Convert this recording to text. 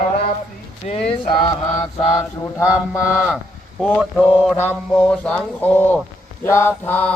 Sīsahassa sudhammā, buddho dhammo saṅgho, yathā